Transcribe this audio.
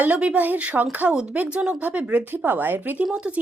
বাল্যবিবাহের সংখ্যা উদ্বেগজনকভাবে বৃদ্ধি পাওয়ায় রীতিমতো।